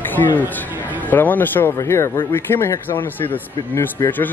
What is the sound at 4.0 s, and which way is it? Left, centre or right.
Speech, left.